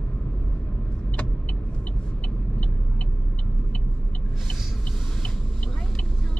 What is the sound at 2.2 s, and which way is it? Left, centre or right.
Vehicle, left.